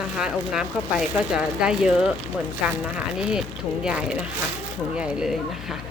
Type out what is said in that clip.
นะคะอมน้ำเข้าไปก็จะได้เยอะเหมือนกันนะคะอันนี้ถุงใหญ่นะคะ ถุงใหญ่เลยนะคะ